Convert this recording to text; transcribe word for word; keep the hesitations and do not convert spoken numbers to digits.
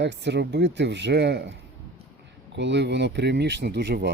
Як це робити вже, коли воно перемішано, дуже важко.